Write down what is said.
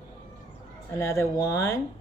Another one.